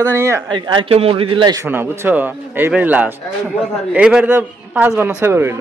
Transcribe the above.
জানি আর কেউ মুরগি দিলে শোনা, বুঝছো? এইবারই লাস্ট, এইবারে তো 5 বার না 6 বার হইলো।